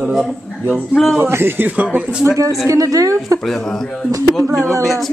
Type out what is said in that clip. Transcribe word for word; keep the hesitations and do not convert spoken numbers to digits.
You'll, you won't be, you won't be What's the ghost gonna do? You won't, you won't be.